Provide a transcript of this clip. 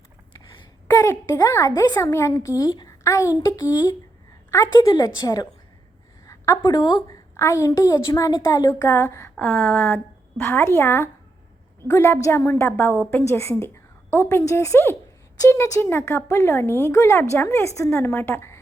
కరెక్ట్గా అదే సమయానికి ఆ ఇంటికి అతిథులు వచ్చారు. అప్పుడు ఆ ఇంటి యజమాని తాలూకా భార్య గులాబ్ జామున్ డబ్బా ఓపెన్ చేసింది. ఓపెన్ చేసి చిన్న చిన్న కప్పుల్లోని గులాబ్ జామ్ వేస్తుందనమాట.